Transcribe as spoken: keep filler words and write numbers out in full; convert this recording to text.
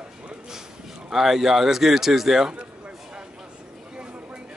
All right, y'all, let's get it, Tisdale.